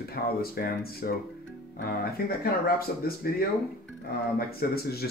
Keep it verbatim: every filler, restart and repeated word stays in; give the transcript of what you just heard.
To power those fans. So uh, I think that kind of wraps up this video. Um, like I said, this is just